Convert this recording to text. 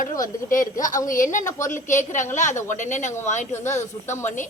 வந்துக்கிட்டே இருக்குது. அவங்க என்னென்ன பொருள் கேட்குறாங்களோ அதை உடனே நாங்கள் வாங்கிட்டு வந்து அதை சுத்தம் பண்ணி.